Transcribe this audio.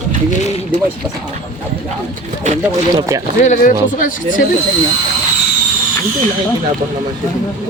Hindi dumais pa sa akin. Sabi na, alam daw kung Sopia. Sige, lagay na tusok ka 67. Meron sa inyo. Hindi, laki kinabang naman siya.